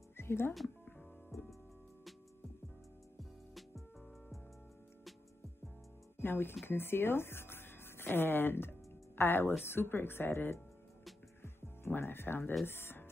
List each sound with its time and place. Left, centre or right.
0.2 s speech: left
1.3 s music: left
3.2 s music: centre
6.2 s speech: left
11.4 s music: left
12.6 s speech: left